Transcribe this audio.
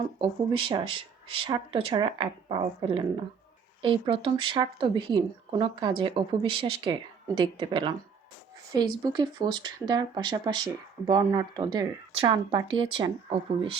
অপু বিশ্বাস স্বার্থ ছাড়া এক পাও ফেললেন না। এই প্রথম স্বার্থবিহীন কোনো কাজে অপু বিশ্বাসকে দেখতে পেলাম। ফেসবুকে পোস্ট দেওয়ার পাশাপাশি বন্যার্তদের ত্রাণ পাঠিয়েছেন অপু বিশ্বাস।